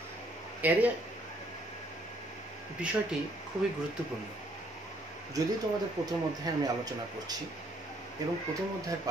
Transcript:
Array বিষয়টি খুবই গুরুত্বপূর্ণ। যদিও তোমাদের প্রথম অধ্যায়ে আমি আলোচনা করছি এবং প্রথম অধ্যায়ের।